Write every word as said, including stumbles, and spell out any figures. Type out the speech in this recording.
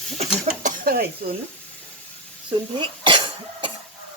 เฮ้ยสุน สุนพริก